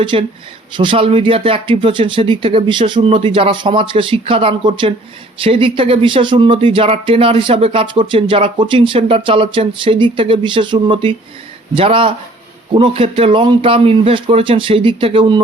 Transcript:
রয়েছেন, সোশ্যাল মিডিয়াতে অ্যাক্টিভ রয়েছেন, সেদিক থেকে বিশেষ উন্নতি। যারা সমাজকে শিক্ষাদান করছেন সেই দিক থেকে বিশেষ উন্নতি। যারা ট্রেনার হিসাবে কাজ করছেন, যারা কোচিং সেন্টার চালাচ্ছেন সেই দিক থেকে বিশেষ উন্নতি। যারা কোনো ক্ষেত্রে long term invest করেছেন সেই দিক থেকে উন্নতি।